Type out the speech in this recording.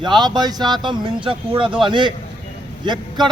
50% మించకూడదు అని ఎక్కడ.